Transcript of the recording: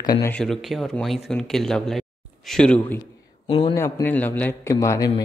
करना शुरू किया और वहीं से उनके लव लाइफ शुरू हुई। उन्होंने अपने लव लाइफ के बारे में।